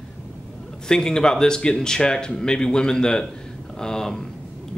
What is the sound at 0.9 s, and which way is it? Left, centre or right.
Speech, centre.